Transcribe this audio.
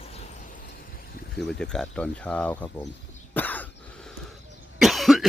นี่คือบรรยากาศตอนเช้าครับผม